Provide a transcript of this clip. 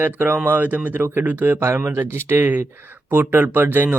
વાત કરવામાં આવે તો મિત્રો, ખેડૂતોએ farmer register portal પર જઈને.